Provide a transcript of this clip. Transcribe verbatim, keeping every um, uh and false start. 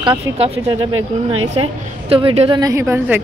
काफ़ी काफ़ी ज़्यादा बैकग्राउंड नॉइस है, तो वीडियो तो नहीं बन सकती।